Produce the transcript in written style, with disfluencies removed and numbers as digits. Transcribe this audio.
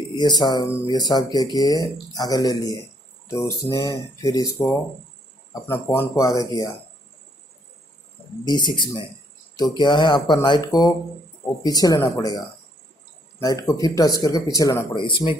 ये साहब क्या किए, आगे ले लिए, तो उसने फिर इसको अपना पॉन को आगे किया D6 में। तो क्या है, आपका नाइट को वो पीछे लेना पड़ेगा, नाइट को फिर टच करके पीछे लेना पड़ेगा। इसमें।